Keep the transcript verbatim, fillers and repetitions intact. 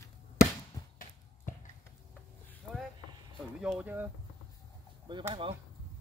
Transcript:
Vô đi. Ừ, vô chứ. Bây giờ phát vào không?